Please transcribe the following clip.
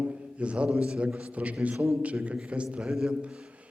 І згадується як страшний сон чи як якась трагедія.